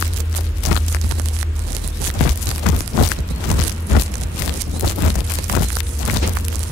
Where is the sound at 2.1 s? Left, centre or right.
Left.